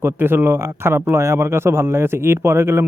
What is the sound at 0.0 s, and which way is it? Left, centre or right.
A man's voice, right.